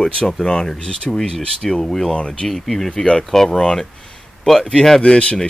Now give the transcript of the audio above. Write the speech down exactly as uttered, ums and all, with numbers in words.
Put something on here because it's too easy to steal a wheel on a Jeep, even if you got a cover on it. But if you have this and they